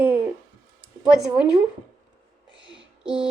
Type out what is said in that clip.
Подзвоню. І.